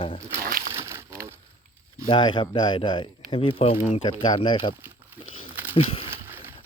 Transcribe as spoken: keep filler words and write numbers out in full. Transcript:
ได้ครับได้ได้ให้พี่พงษ์จัดการได้ครับ